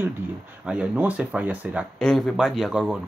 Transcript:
Deal. And yuh know seh from yuh seh dat, everybody a go run.